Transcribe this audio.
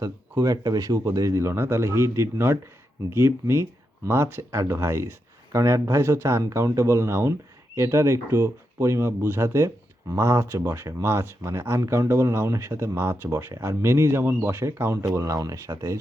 খুব একটা বেশি উপদেশ দিল না। তাহলে he did not give me much advice, কারণ অ্যাডভাইস হচ্ছে আনকাউন্টেবল নাউন, এটার একটু পরিমাপ বুঝাতে মাচ বসে, মাচ মানে আনকাউন্টেবল নাউনের সাথে মাচ বসে, আর মেনি যেমন বসে কাউন্টেবল নাউনের সাথে। এই।